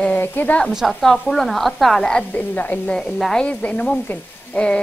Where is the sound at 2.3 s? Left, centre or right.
Left.